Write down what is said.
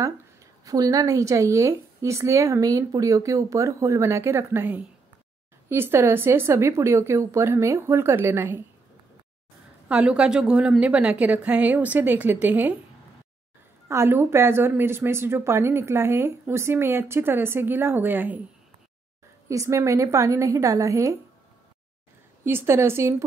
फूलना नहीं चाहिए, इसलिए हमें इन पूड़ियों के ऊपर होल बना के रखना है। इस तरह से सभी पूड़ियों के ऊपर हमें होल कर लेना है। आलू का जो घोल हमने बना के रखा है उसे देख लेते हैं। आलू, प्याज और मिर्च में से जो पानी निकला है उसी में अच्छी तरह से गीला हो गया है। इसमें मैंने पानी नहीं डाला है। इस तरह से इन